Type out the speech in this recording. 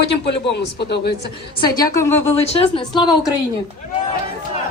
Потім по-любому сподобається. Все, дякуємо вам величезне. Слава Україні!